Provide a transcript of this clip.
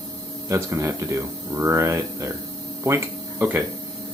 That's going to have to do right there. Boink. Okay.